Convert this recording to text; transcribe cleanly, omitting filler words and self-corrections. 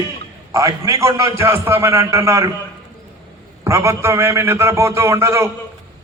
అగ్నిగుండం చేస్తామని అంటున్నారు. ప్రభుత్వం ఏమి నిద్రపోతూ ఉండదు.